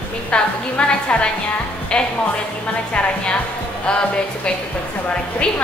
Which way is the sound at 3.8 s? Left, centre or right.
Centre.